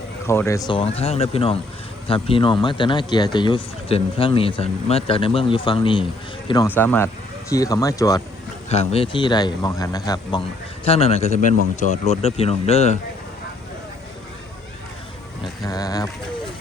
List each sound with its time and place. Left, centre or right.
0.3 s speech: centre
0.7 s speech: left
8.7 s speech: left
15.6 s a sound: centre